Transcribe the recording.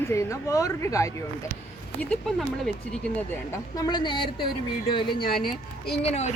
ചെയ്യുന്ന വേറൊരു കാര്യമുണ്ട്. ഇതിപ്പം നമ്മൾ വെച്ചിരിക്കുന്നത് കണ്ടോ, നമ്മൾ നേരത്തെ ഒരു വീഡിയോയിൽ ഞാൻ ഇങ്ങനെ ഒരു